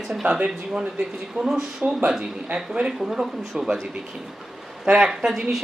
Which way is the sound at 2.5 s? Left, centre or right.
Right.